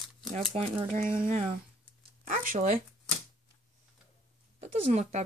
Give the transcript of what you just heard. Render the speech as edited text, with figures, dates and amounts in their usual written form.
No point in returning them now. Actually, that doesn't look that